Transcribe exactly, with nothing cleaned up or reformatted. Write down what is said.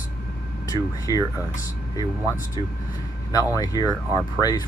to hear us. He wants to not only hear our praise.